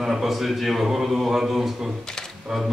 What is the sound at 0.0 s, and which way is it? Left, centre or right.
A man's voice, centre.